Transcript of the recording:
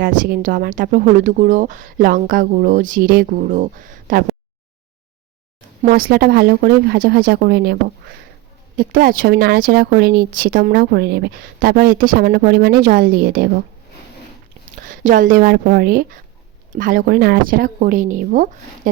গেছে কিন্তু আমার। তারপর হলুদ গুঁড়ো, লঙ্কা গুঁড়ো, জিরে গুঁড়ো, তারপর মশলাটা ভালো করে ভাজা ভাজা করে নেব। দেখতে পাচ্ছ আমি নাড়াচাড়া করে নিচ্ছি, তোমরাও করে নেবে। তারপর এতে সামান্য পরিমাণে জল দিয়ে দেব। জল দেওয়ার পরে ভালো করে নাড়াচাড়া করে নেব।